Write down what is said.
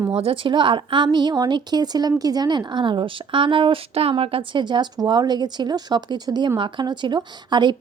মজা ছিল। আর আমি অনেক খেয়েছিলাম কি জানেন, আনারস। আনারসটা আমার কাছে জাস্ট ওয়াও লেগেছিল, সব কিছু দিয়ে মাখানো ছিল। আর এই